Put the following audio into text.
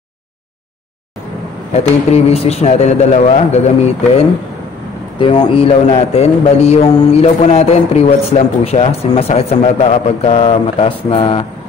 Ito yung 3-way switch natin na dalawa, gagamitin. Ito yung ilaw natin. Bali yung ilaw po natin, 3 watts lang po siya. Kasi masakit sa mata kapag mataas na.